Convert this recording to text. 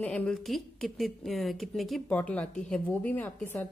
ml की कितने की बॉटल आती है वो भी मैं आपके साथ।